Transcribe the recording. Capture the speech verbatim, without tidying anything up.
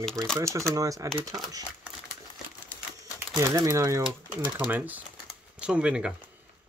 Vinaigrette, but it's just a nice added touch. Yeah, let me know your in the comments. Salt and vinegar.